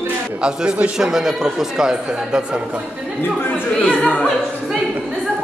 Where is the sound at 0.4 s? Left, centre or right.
Right.